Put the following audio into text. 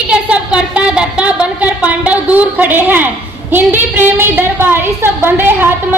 के सब करता धरता बनकर पांडव दूर खड़े हैं। हिंदी प्रेमी दरबारी सब बंधे हाथ।